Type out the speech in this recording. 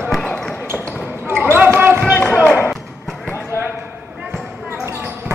Brawo, Grzesiu!